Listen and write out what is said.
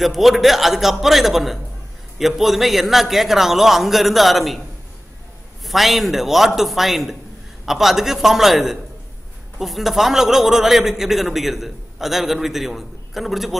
இதை போட்டுட்டு அதுக்கப்புறம் இதை பண்ணு. எப்போதுமே என்ன கேட்குறாங்களோ அங்க இருந்து ஆரம்பி. Find what to find. அப்போ அதுக்கு ஃபார்முலா எழுது. இந்த ஃபார்முலா கூட ஒரு ஒரு வேலையை எப்படி கண்டுபிடிக்கிறது, அதான் கண்டுபிடிக்க தெரியும் உனக்கு. கண்டுபிடிச்சு.